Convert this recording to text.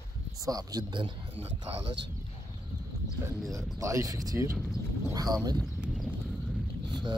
صعب جدا انه تتعالج لاني ضعيف كتير وحامل.